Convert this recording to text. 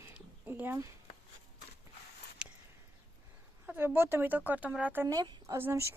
Igen. Hát a bot, amit akartam rátenni, az nem.